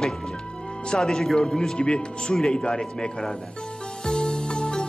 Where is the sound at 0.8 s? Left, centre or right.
Centre.